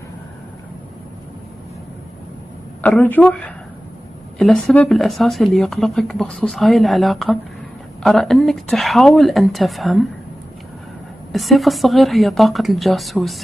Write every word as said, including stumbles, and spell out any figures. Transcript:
الرجوع إلى السبب الأساسي اللي يقلقك بخصوص هاي العلاقة، أرى أنك تحاول أن تفهم. السيف الصغير هي طاقة الجاسوس.